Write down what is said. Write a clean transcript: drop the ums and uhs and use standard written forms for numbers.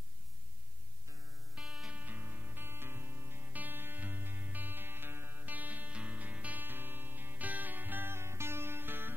(no speech)